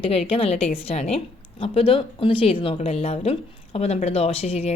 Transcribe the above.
കഴിക്കാൻ നല്ല ടേസ്റ്റാണ്. അപ്പോൾ ഇത് ഒന്ന് ചെയ്ത് നോക്കണം എല്ലാവരും. അപ്പോൾ നമ്മുടെ ദോശ ശരിയായി.